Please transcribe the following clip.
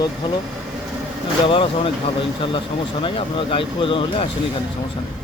লোক ভালো, ব্যবহার আছে অনেক ভালো, ইনশাল্লাহ সমস্যা নাই। আপনারা গাড়ি প্রয়োজন হলে আসেন এখানে, সমস্যা নেই।